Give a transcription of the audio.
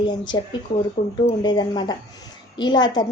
అని చెప్పి కోరుకుంటూ ఉండేదన్నమాట. ఇలా తను.